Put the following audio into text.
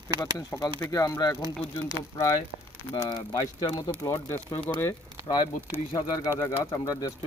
দেখতে পাচ্ছেন সকাল থেকে আমরা এখন পর্যন্ত প্রায় 22টার মতো প্লট ডেস্ট্রয় করে প্রায় 32,000 গাঁজা গাছ আমরা ডেস্ট্রয়।